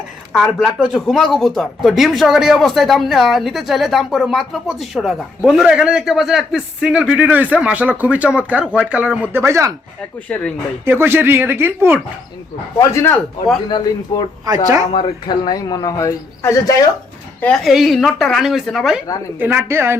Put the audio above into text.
আর ব্ল্যাকটা হচ্ছে হুমা কবুতর। তো ডিম সহকারে এই অবস্থায় দাম নিতে চাইলে দাম পড়বে মাত্র 2500 টাকা। বন্ধুরা, এখানে দেখতে পাচ্ছেন এক piece single beauty রয়েছে, মাশাআল্লাহ খুবই চমৎকার, হোয়াইট কালারের মধ্যে। ভাইজান, 21-এর রিং ভাই। 21-এর রিং, এটা কি input? Input. Original? Original import. আচ্ছা। আমার খেয়াল নাই মনে হয়। আচ্ছা যাই হোক, এই নটটা রানিং হয়েছে না ভাই? Running। এই